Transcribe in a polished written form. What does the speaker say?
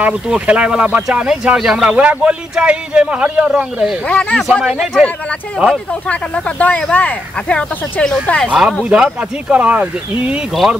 आब तू खेलाय वाला बच्चा नहि छह जे हमरा वएह गोली चाही जाहिमे हरियर रंग रहे। ई समय नहि छै। वाला छै जे गोली के उठा के लऽ कऽ दऽ एबै आ फेर ओतऽ से चलि औतै। आब बुझक अथी करहक जे ई घर।